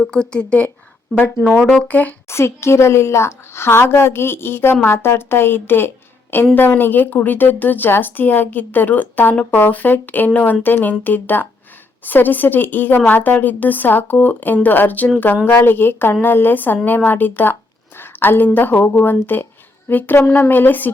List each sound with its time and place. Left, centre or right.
0.0 s speech: centre
1.9 s a woman's voice: centre
2.3 s a woman's voice: left
20.1 s a woman's voice: left
20.4 s a woman's voice: left